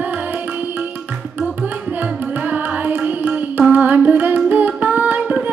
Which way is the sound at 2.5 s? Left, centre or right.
Right.